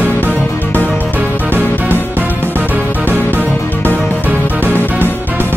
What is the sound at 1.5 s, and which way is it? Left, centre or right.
Music, right.